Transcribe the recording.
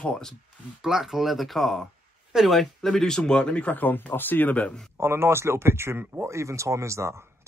Hot, it's a black leather car. Anyway, let me do some work. Let me crack on. I'll see you in a bit. On a nice little picture, what even time is that?